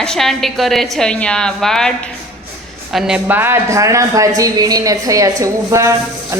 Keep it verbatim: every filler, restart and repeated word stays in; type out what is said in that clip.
આશા આંટી કરે છે અહીંયા વાટ અને બા ધાણા ભાજી વીણીને થયા છે ઊભા. અને.